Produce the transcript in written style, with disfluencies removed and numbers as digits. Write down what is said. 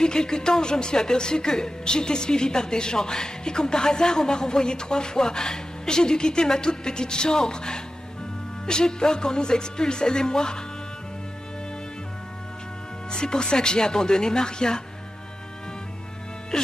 Depuis quelque temps, je me suis aperçue que j'étais suivie par des gens. Et comme par hasard, on m'a renvoyée 3 fois. J'ai dû quitter ma toute petite chambre. J'ai peur qu'on nous expulse, elle et moi. C'est pour ça que j'ai abandonné Maria.